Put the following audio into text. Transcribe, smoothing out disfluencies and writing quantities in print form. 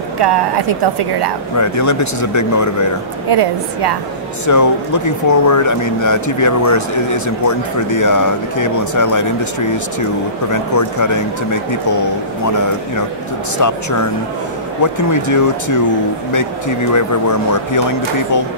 I think they'll figure it out. Right, the Olympics is a big motivator. It is, yeah. So looking forward, I mean, TV Everywhere is important for the cable and satellite industries to prevent cord cutting, to make people want to, to stop churn. What can we do to make TV Everywhere more appealing to people?